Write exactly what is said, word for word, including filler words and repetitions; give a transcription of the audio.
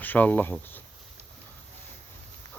Maşallah olsun.